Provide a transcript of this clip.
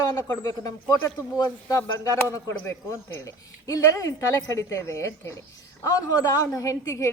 ಕೊಡಬೇಕು, ನಮ್ಮ ಕೋಟೆ ತುಂಬುವಂಥ ಬಂಗಾರವನ್ನು ಕೊಡಬೇಕು ಅಂತೇಳಿ, ಇಲ್ಲದ್ರೆ ನಿನ್ನ ತಲೆ ಕಡಿತೇವೆ ಅಂತೇಳಿ. ಅವನು ಹೋದ, ಅವನ ಹೆಂಡತಿಗೆ.